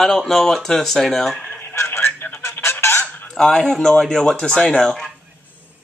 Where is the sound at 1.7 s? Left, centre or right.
Left.